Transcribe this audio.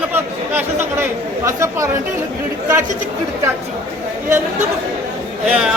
കാശ് സങ്കടമായി. പക്ഷെ പറഞ്ഞിട്ട് കിടുക്കാച്ചി കിടുക്കാച്ചി എന്ത്.